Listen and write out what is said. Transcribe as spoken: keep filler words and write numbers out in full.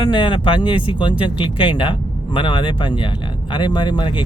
ఏదైనా పని చేసి కొంచెం క్లిక్ అయిందా, మనం అదే పని చేయాలి. అరే మరి మనకి.